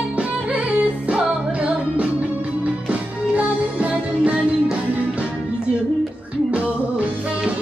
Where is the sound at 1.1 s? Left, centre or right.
Right.